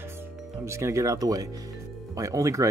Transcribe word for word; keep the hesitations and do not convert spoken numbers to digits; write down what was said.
I'm just gonna get it out the way. My only gripe.